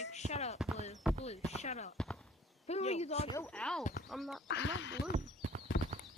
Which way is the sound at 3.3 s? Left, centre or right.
Centre.